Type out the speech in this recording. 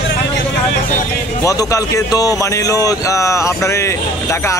গতকালকে তো মানে হলো আপনার ঢাকা।